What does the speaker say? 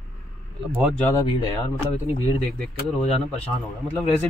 मतलब बहुत ज़्यादा भीड़ है यार, मतलब इतनी भीड़ देख देख के तो रोज़ाना परेशान हो गया। मतलब।